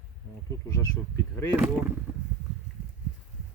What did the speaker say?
О, тут уже що підгризло.